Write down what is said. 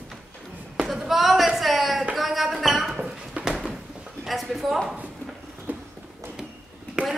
So the ball is going up and down as before. When